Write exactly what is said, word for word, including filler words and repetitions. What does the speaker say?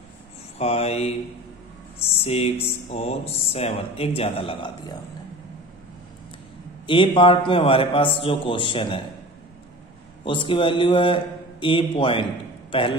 Five, six और seven, एक ज़्यादा लगा दिया हमने। ए पार्ट में हमारे पास जो क्वेश्चन है उसकी वैल्यू है ए पॉइंट, पहला।